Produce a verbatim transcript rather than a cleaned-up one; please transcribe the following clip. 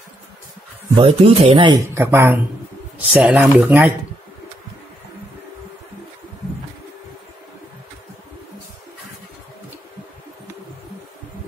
Với tư thế này các bạn sẽ làm được ngay.